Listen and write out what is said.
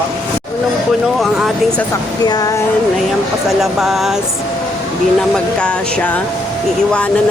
Punong-puno ang ating sasakyan. Ayan pa sa labas. Hindi na magkasya. Iiwanan na.